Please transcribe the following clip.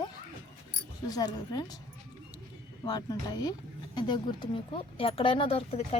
చూసారు కదా ఫ్రెండ్స్, వాటిని ఉంటాయి. ఇదే గుర్తు మీకు ఎక్కడైనా దొరుకుతుంది.